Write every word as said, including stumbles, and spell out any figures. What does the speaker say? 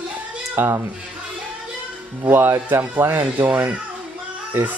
Um, what I'm planning on doing is